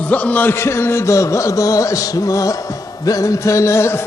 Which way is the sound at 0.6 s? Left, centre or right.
Left.